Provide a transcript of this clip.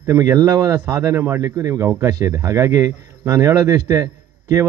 ನಿಮಗೆಲ್ಲವನ್ನ ಸಾಧನೆ ಮಾಡಲಿಕ್ಕೂ ನಿಮ್ಗೆ ಅವಕಾಶ ಇದೆ. ಹಾಗಾಗಿ ನಾನು ಹೇಳೋದಿಷ್ಟೇ, ಕೇವಲ.